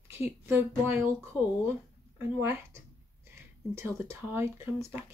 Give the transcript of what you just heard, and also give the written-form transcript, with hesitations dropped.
Keep the whale cool and wet until the tide comes back.